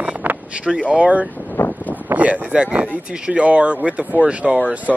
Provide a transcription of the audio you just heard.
Street R. Yeah, exactly. ET Street R with the 4 stars. So.